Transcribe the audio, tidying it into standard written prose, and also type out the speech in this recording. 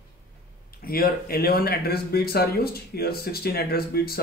Here 11 address bits are used, here 16 address bits